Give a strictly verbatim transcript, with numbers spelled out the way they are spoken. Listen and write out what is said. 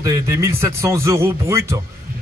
Des, des mille sept cents euros bruts.